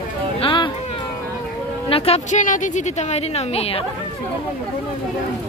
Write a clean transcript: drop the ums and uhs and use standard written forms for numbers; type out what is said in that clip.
Ah, na-capture natin si Tita Marie na umiyak.